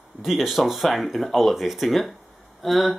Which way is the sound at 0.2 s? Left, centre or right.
Centre.